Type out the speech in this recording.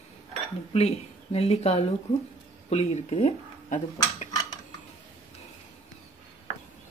இந்த புளி நெல்லிக்காய் அளவுக்கு புளி இருக்குது, அது போட்டு.